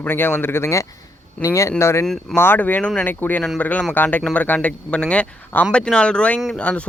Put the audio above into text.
விற்பனைக்காக வந்திருக்குதுங்க. நீங்கள் இந்த ரெண்டு மாடு வேணும்னு நினைக்கக்கூடிய நண்பர்கள் நம்ம contact number contact பண்ணுங்கள். 54 ரூபாய்ங்க அந்த.